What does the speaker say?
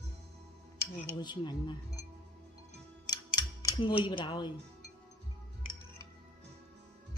អូយឆ្ងាញ់ណាស់ឈ្ងុយបណ្ដោយ។